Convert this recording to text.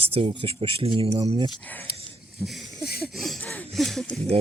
Z tyłu ktoś poślinił na mnie.